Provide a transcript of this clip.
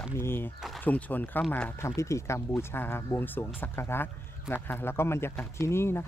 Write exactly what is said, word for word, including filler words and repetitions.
มีชุมชนเข้ามาทำพิธีกรรมบูชาบวงสรวงสักการะนะคะ แล้วก็บรรยากาศที่นี่นะคะ